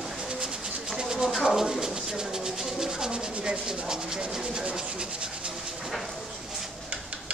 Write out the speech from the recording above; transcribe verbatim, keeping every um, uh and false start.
应该是吧？应该是。